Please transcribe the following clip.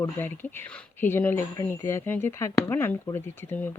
করবে আর কি, সেই জন্য লেবুটা নিতে যাচ্ছে। আমি যে থাক বাবা, আমি করে দিচ্ছি, তুমি।